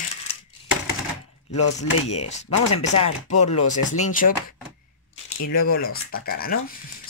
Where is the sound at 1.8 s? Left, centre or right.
Centre.